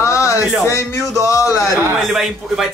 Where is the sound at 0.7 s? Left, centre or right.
Left.